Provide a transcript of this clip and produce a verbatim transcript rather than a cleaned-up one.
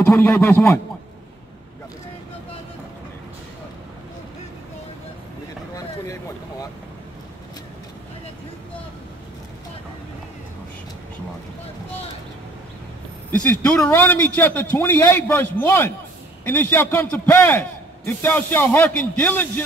twenty-eight, verse one. Deuteronomy twenty-eight, one. Come on. This is Deuteronomy chapter twenty-eight, verse one. And it shall come to pass, if thou shalt hearken diligently.